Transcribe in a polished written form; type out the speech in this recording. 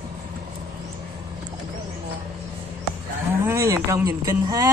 Nhìn công nhìn kinh thế.